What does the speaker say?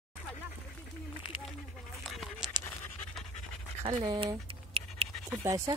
ཁ་ལེ། ཁྱེད་ད་ཤ།